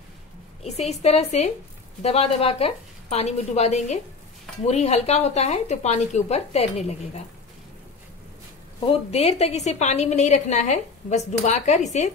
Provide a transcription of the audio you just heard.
इसे इस तरह से दबा दबा कर पानी में डुबा देंगे। मुरही हल्का होता है तो पानी के ऊपर तैरने लगेगा। बहुत देर तक इसे पानी में नहीं रखना है, बस डुबाकर इसे।